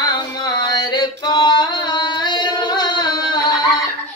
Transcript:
मार पाया।